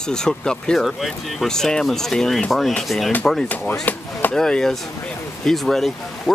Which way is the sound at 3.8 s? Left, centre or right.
Left.